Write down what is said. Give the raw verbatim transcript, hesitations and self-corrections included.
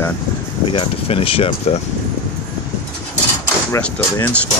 We got to finish up the rest of the install.